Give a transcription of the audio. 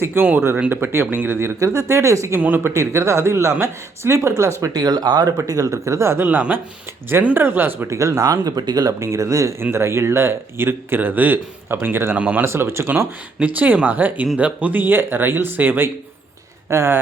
ஏசிக்கும் ஒரு 2 பெட்டி அப்படிங்கிறது இருக்கிறது. தேர்ட் ஏசிக்கு 3 பெட்டி இருக்கிறது. அது இல்லாமல் ஸ்லீப்பர் கிளாஸ் பெட்டிகள் 6 பெட்டிகள் இருக்கிறது. அது இல்லாமல் ஜென்ரல் கிளாஸ் பெட்டிகள் 4 பெட்டிகள் அப்படிங்கிறது இந்த ரயிலில் இருக்கிறது அப்படிங்கிறத நம்ம மனசில் வச்சுக்கணும். நிச்சயமாக இந்த புதிய ரயில் சேவை.